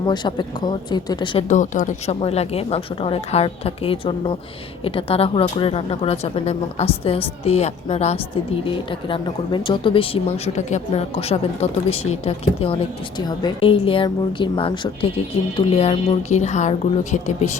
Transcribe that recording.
সময় সাপেক্ষ, যেহেতু এটা সেদ্ধ হতে অনেক সময় লাগে, মাংসটা অনেক হার্ড থাকে, এই জন্য এটা তাড়াহুড়া করে রান্না করা যাবে না এবং আস্তে আস্তে আপনারা আস্তে ধীরে এটাকে রান্না করবেন। যত বেশি মাংসটাকে আপনারা কষাবেন তত বেশি এটা খেতে অনেক টেস্টি হবে। এই লেয়ার মুরগির মাংস থেকে কিন্তু লেয়ার মুরগির হাড়গুলো খেতে বেশি।